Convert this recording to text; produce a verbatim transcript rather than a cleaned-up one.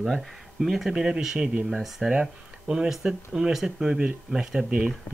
Ümumiyyətlə belə bir şey deyim mən sizlərə. Universitet universitet böyük bir məktəb deyil.